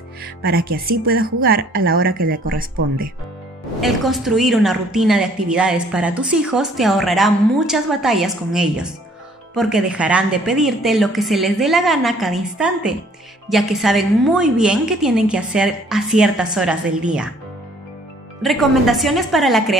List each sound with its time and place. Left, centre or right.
0.4 s speech: right
3.8 s a woman's voice: centre
18.4 s a woman's voice: centre